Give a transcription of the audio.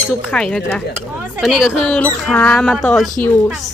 ซุปไข่นะจ๊ะ ตอนนี้ก็คือลูกค้ามาต่อคิว